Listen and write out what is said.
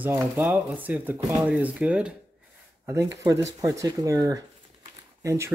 Is all about. Let's see if the quality is good. I think for this particular entry.